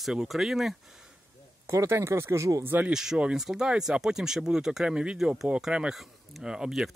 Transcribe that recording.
Сил України. Коротенько розкажу взагалі, що він складається, а потім ще будуть окремі відео по окремих об'єктах.